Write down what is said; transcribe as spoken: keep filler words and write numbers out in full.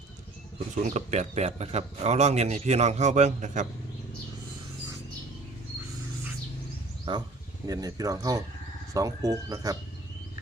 ศูนย์ศูนย์กับแปดแปดนะครับ เอาล่องเนียนให้พี่น้องเข้าเบิ้งนะครับ เอาเนียนให้พี่น้องเข้าสองคู่นะครับ